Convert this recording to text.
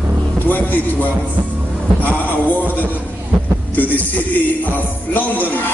2012 are awarded to the City of London.